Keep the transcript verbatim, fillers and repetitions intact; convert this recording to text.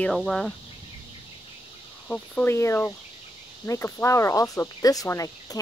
It'll, uh, hopefully it'll make a flower also. This one I can't.